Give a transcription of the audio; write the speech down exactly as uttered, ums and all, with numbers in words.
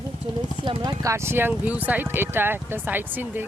চলে এসেছি আমরা কার্শিয়াং ভিউ সাইট। এটা একটা সাইট সিন।